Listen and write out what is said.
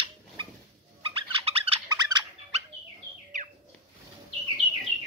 (no speech)